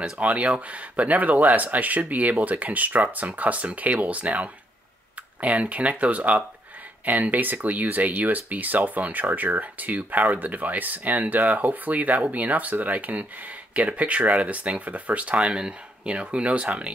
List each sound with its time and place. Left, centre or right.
0.0 s speech: right